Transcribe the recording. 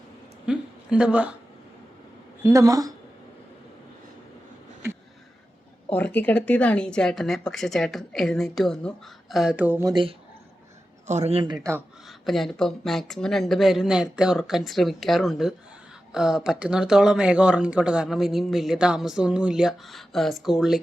എന്താ എന്തമ്മാ? ഉറക്കിക്കിടത്തിയതാണ് ഈ ചേട്ടനെ. പക്ഷെ ചേട്ടൻ എഴുന്നേറ്റ് വന്നു. തോമുദേ ഉറങ്ങുന്നുണ്ട് കേട്ടോ. അപ്പം ഞാനിപ്പം മാക്സിമം രണ്ടുപേരും നേരത്തെ ഉറക്കാൻ ശ്രമിക്കാറുണ്ട്. പറ്റുന്നിടത്തോളം വേഗം ഉറങ്ങിക്കോട്ടെ, കാരണം ഇനിയും വലിയ താമസമൊന്നുമില്ല സ്കൂളിലേക്ക്.